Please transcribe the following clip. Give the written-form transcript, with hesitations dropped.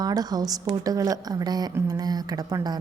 ഒരുപാട് ഹൗസ് ബോട്ടുകൾ അവിടെ ഇങ്ങനെ കിടപ്പുണ്ടായിരുന്നു.